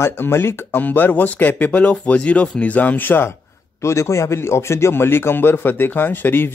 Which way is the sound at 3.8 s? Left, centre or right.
Left.